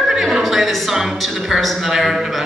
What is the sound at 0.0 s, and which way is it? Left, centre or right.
A woman's voice, centre.